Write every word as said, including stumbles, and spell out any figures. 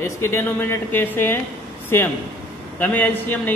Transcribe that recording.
इसके डेनोमिनेटर कैसे हैं? सेम। तो हमें L C M नहीं।